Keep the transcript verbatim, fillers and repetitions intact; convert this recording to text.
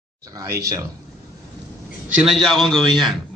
Saka I H L. Sinadya kong gawin yan.